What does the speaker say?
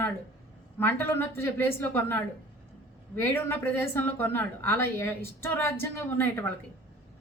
మంటలు ఉన్న ప్లేస్లో కొన్నాళ్ళు, వేడి ఉన్న ప్రదేశంలో కొన్నాళ్ళు, అలా ఇష్టరాజ్యంగా ఉన్నాయట వాళ్ళకి.